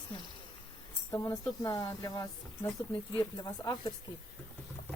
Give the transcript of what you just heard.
Тому наступний твір для вас авторський.